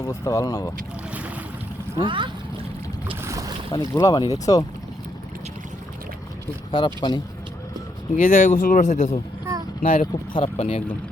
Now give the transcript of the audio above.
অবস্থা ভালো না বাবা। হ্যাঁ, পানি গোলা পানি দেখছো, খুব খারাপ পানি। তুমি এই জায়গায় গোসল করবার চাইতেছো? না, এটা খুব খারাপ পানি একদম।